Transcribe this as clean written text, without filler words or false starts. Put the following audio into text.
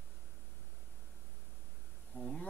Home.